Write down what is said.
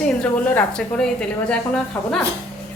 ইন্দ্র বললো রাত্রে করে এই তেলে ভাজা এখন আর খাবো না।